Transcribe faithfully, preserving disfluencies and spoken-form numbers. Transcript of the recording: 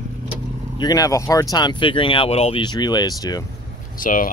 You're gonna have a hard time figuring out what all these relays do. So.